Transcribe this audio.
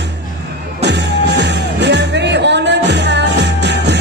We are very honored to have.